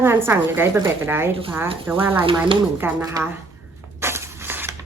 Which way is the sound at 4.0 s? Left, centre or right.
Centre.